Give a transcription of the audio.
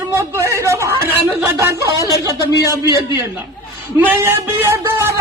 মতো এইরকম হারামজাদা সওয়ালের সাথে মিয়া বিয়ে দিয়ে না। মেয়ে বিয়ে দেওয়ার।